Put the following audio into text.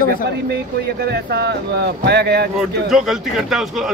व्यापारी में कोई अगर ऐसा पाया गया जो गलती करता है उसको।